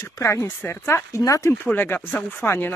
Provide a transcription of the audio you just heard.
pragnień serca i na tym polega zaufanie.